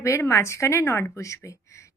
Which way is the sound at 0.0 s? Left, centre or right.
Left.